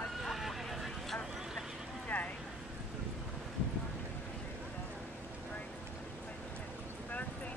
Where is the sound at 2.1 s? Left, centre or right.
Centre.